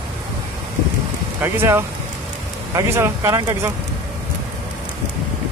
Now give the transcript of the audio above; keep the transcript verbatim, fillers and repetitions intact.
Kak Gisel. Kak Gisel, kanan Kak Gisel.